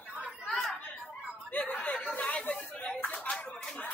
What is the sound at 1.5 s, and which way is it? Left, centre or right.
Chuckle, left.